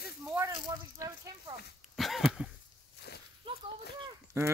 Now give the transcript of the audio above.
This is more than where we came from. Look over there.